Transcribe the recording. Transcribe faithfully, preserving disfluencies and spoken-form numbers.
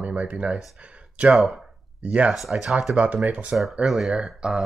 Might be nice. Joe, yes, I talked about the maple syrup earlier. Um,